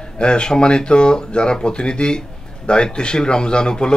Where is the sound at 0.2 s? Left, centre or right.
Left.